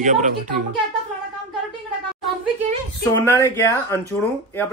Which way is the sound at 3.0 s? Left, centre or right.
Centre.